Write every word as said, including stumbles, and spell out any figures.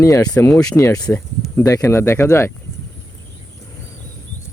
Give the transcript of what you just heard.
নিয়ে আসছে, মোষ নিয়ে আসছে, দেখে না, দেখা যায়।